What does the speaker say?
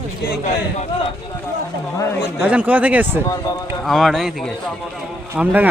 ভাইজান কোথা থেকে এসছে? আমার থেকে এসছে। আমডাঙ্গা।